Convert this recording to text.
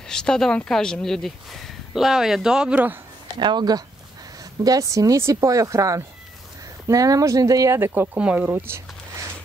Šta da vam kažem, ljudi? Leo je dobro, evo ga. Gde si? Nisi pojeo hranu. Ne, ne može ni da jede koliko mu je vruće.